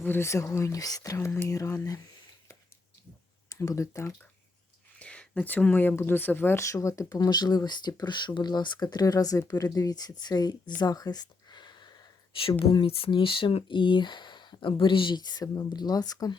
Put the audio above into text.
Будуть загоєні всі травми і рани. Буде так. На цьому я буду завершувати. По можливості, прошу, будь ласка, три рази передивіться цей захист, щоб був міцнішим. І бережіть себе, будь ласка.